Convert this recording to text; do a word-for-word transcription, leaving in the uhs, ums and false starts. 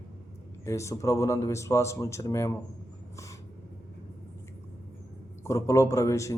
యేసు ప్రభునందు విశ్వాసం ఉంచిన మేము కృపలో ప్రవేశించి.